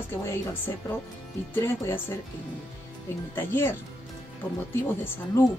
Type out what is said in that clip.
Que voy a ir al CETPRO y 3 voy a hacer en mi taller por motivos de salud.